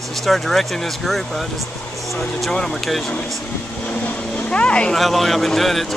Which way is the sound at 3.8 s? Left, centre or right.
Left.